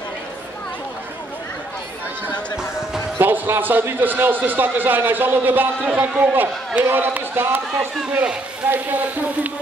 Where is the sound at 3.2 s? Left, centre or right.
Right.